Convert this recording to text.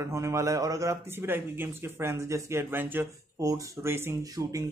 होने वाला है। और अगर आप किसी भी टाइप की गेम्स के फैंस हैं जैसे कि adventure, sports, racing, shooting.